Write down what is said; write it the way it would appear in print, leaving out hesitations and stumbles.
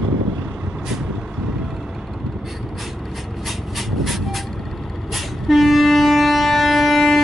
(no speech)